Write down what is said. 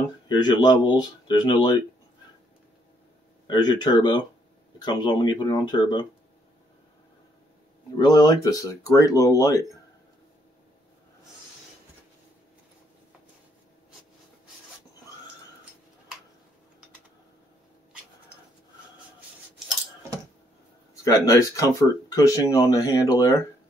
Here's your levels. There's no light. There's your turbo. It comes on when you put it on turbo. I really like this. It's a great little light. It's got nice comfort cushioning on the handle there.